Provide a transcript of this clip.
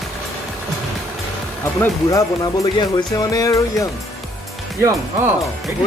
আপোনাক বুঢ়া বনাবলগীয়া হৈছে মানে আৰু য়ং। য়ং, অঁ।